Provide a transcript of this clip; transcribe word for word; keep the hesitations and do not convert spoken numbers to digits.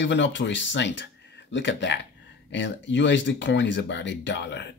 Even up to a cent. Look at that. And U S D coin is about a dollar.